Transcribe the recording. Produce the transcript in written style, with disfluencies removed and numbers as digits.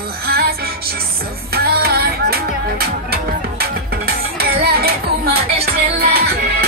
She's so far. Ela é uma estrela.